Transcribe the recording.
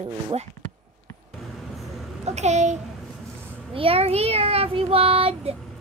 Okay, we are here, everyone.